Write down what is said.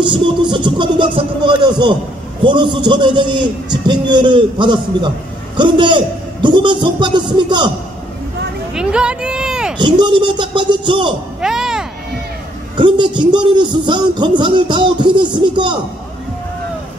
도이치모터스 주가 조작 사건과 관련해서 권오수 전 회장이 집행유예를 받았습니다. 그런데 누구만 손 빠졌습니까? 김건희! 김건희만 딱 빠졌죠? 네! 그런데 김건희를 수사한 검사들 다 어떻게 됐습니까?